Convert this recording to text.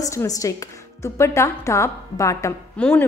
First mistake, dupatta, top, bottom மூணு.